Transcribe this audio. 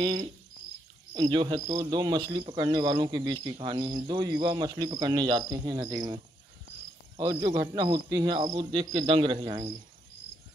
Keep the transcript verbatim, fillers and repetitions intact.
जो है तो दो मछली पकड़ने वालों के बीच की कहानी है। दो युवा मछली पकड़ने जाते हैं नदी में और जो घटना होती है आप वो देख के दंग रह जाएंगे।